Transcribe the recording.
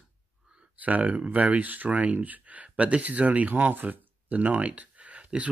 So, very strange. But this is only half of the night. This